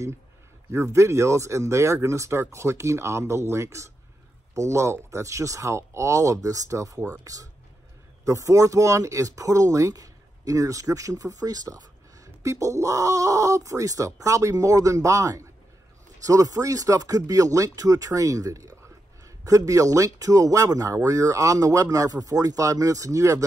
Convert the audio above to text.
Your videos, and they are going to start clicking on the links below. That's just how all of this stuff works. The fourth one is put a link in your description for free stuff. People love free stuff, probably more than buying. So the free stuff could be a link to a training video. Could be a link to a webinar where you're on the webinar for 45 minutes and you have